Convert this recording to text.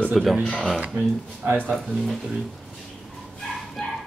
Put down. When I start turning watery.